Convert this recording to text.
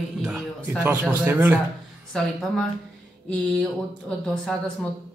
Da, i to smo snimili. Sa lipama. I do sada smo